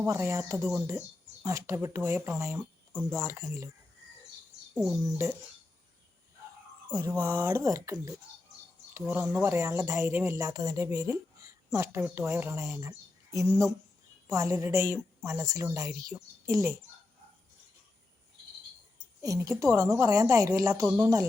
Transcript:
പറയാത്തത് കൊണ്ട് നഷ്ടപ്പെട്ടു പോയ പ്രണയം ഉണ്ടോ ആർക്കെങ്കിലും? ഉണ്ട്, ഒരുപാട് പേർക്കുണ്ട്. തുറന്നു പറയാനുള്ള ധൈര്യമില്ലാത്തതിന്റെ പേരിൽ നഷ്ടപ്പെട്ടു പോയ പ്രണയങ്ങൾ ഇന്നും പലരുടെയും മനസ്സിലുണ്ടായിരിക്കും, ഇല്ലേ? എനിക്ക് തുറന്നു പറയാൻ ധൈര്യമില്ലാത്തതുകൊണ്ടൊന്നുമല്ല.